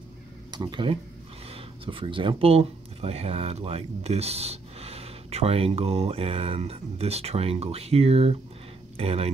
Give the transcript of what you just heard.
Okay, so for example, if I had like this triangle and this triangle here, and I